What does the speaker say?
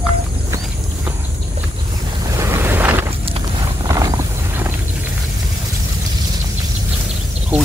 Khu